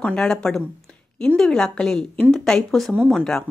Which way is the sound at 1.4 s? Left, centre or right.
Centre.